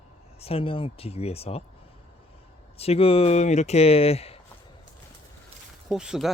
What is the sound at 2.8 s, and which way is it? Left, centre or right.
Speech, left.